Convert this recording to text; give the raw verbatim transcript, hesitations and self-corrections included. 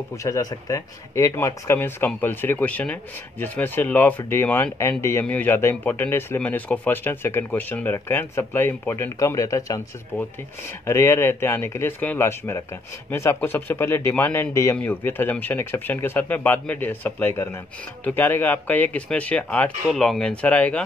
पूछा जा सकता है। एट मार्क्स का means compulsory question है, जिसमें से law of demand and D M U ज़्यादा इंपॉर्टेंट है, इसलिए मैंने इसको first and second question में रखा है। And supply important कम रहता है, चांसेस बहुत ही रेयर रहते हैं आने के लिए, इसको लास्ट में रखा है। मीन्स आपको सबसे पहले demand and D M U with assumption exception के साथ में बाद में सप्लाई करना है। तो क्या रहेगा आपका एक, इसमें से आठ तो लॉन्ग आंसर आएगा।